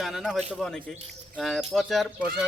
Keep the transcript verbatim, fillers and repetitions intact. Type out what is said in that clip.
জানে না হয়তো বা অনেকেই, আহ, প্রচার প্রসার।